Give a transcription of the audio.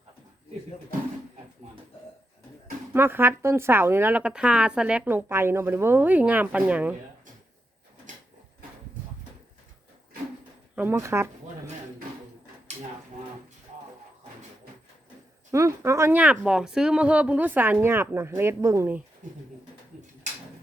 มาขัดต้นเสานี่แล้วเราก็ทาสแลกลงไปเนาะบัดนี้เว้ยงามปันหยัง เอามาขัด เอาหยาบบ่ซื้อมาเฮอบุงดูสารหยาบนะเลดเบิ่งนี่